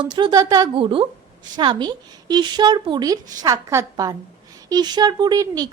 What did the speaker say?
মন্ত্রদাতা গুরু স্বামী ঈশ্বরপুরীর সাক্ষাৎ পান। ঈশ্বরপুরীর